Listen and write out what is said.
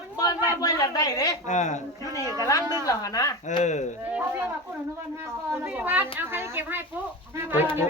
บ่ว่าบ่อยากได้เด้ เออ อยู่นี่กำลังดึงแล้วหั่นนะ เออ พี่วัดเอาใครเก็บให้ปุ๊ ปุ๊